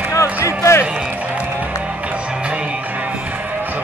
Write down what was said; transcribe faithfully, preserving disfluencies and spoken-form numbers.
Go defense! It's amazing.